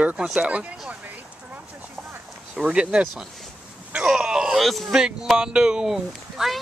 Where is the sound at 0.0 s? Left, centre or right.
Centre.